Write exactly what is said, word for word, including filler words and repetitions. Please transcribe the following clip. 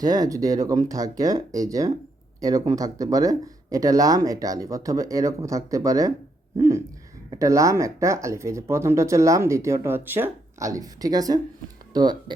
যদি এরকম থাকে, এই যে এরকম থাকতে পারে, এটা লাম এটা আলিফ, অথবা এরকম থাকতে পারে, হুম, একটা লাম একটা আলিফ। এই যে প্রথমটা হচ্ছে লাম, দ্বিতীয়টা হচ্ছে আলিফ, ঠিক আছে? তো।